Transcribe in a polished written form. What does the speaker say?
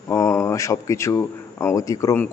সব কিছু অতিক্রম।